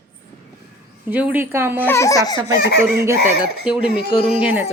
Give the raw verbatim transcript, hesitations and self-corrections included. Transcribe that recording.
जेवढी कामं अशी साफसफाईची करून घेता येतात तेवढी मी करून घेण्याचा.